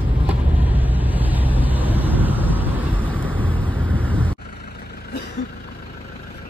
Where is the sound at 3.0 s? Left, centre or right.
Centre.